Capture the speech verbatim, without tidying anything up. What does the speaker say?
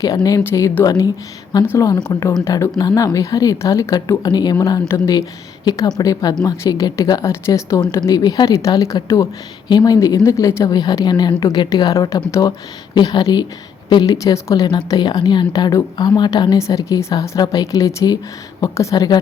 అన్యాయం చేయొద్దు అని మనసులో అనుకుంటూ ఉంటాడు. నాన్న విహారీ తాళి కట్టు అని యమున అంటుంది. ఇక అప్పుడే పద్మాక్షి గట్టిగా అరిచేస్తూ ఉంటుంది. విహారీ తాళి కట్టు, ఏమైంది, ఎందుకు లేచావు విహారీ అని అంటూ గట్టిగా అరవటంతో విహారీ పెళ్ళి చేసుకోలేనత్తయ్య అని అంటాడు. ఆ మాట అనేసరికి సహస్ర పైకి లేచి ఒక్కసారిగా.